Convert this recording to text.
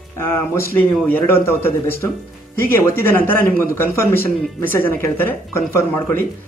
Mostly ನೀವು 2 ಅಂತ ಒತ್ತೋದೇ best. ಹೀಗೆ ಒತ್ತಿದ ನಂತರ ನಿಮ್ಗೊಂದು ಕನ್ಫರ್ಮೇಷನ್ ಮೆಸೇಜ್ ಅನ್ನು ಕೇಳ್ತಾರೆ, ಕನ್ಫರ್ಮ್ ಮಾಡ್ಕೊಳ್ಳಿ.